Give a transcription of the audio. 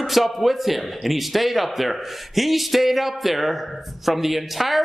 Up with him, and he stayed up there. He stayed up there from the entire